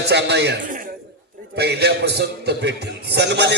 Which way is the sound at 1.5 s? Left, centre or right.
Right.